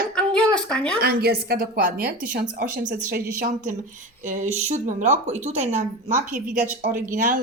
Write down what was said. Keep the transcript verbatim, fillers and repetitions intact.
Angielska, nie? Angielska, dokładnie, w tysiąc osiemset sześćdziesiątym siódmym roku i tutaj na mapie widać oryginalny.